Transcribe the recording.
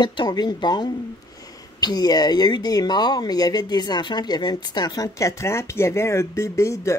Fait tomber une bombe. Puis il y a eu des morts, mais il y avait des enfants, puis il y avait un petit enfant de 4 ans, puis il y avait un bébé de